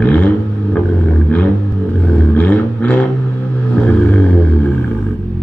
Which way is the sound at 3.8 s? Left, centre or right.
Left.